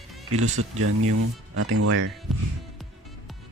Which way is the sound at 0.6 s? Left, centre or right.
Right.